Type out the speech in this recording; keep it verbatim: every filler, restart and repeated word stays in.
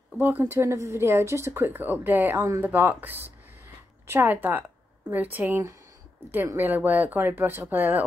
Welcome to another video. Just a quick update on the box. Tried that routine, didn't really work, only brought it up a little.